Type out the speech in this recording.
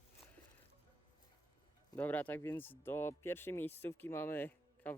Dobra, tak więc do pierwszej miejscówki mamy